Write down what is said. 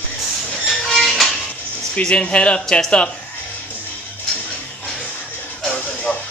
Squeeze in, head up, chest up.